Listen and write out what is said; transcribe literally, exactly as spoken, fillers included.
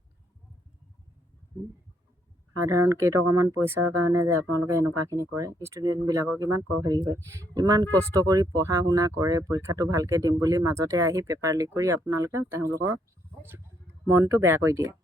সাধাৰণ কেইটকামান পইচাৰ কাৰণে যে আপোনালোকে এনেকুৱাখিনি কৰে, ষ্টুডেণ্টবিলাকৰ কিমান হেৰি হয়। ইমান কষ্ট কৰি পঢ়া শুনা কৰে, পৰীক্ষাটো ভালকৈ দিম বুলি মাজতে আহি পেপাৰ লিক কৰি আপোনালোকে তেওঁলোকৰ মনটো বেয়া কৰি দিয়ে।